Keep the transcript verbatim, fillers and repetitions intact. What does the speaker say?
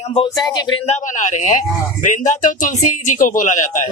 हम बोलते हैं कि वृंदावन आ रहे हैं, वृंदा तो तुलसी जी को बोला जाता है।